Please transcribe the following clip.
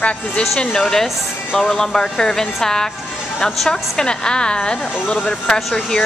Acquisition, notice lower lumbar curve intact. Now Chuck's gonna add a little bit of pressure here.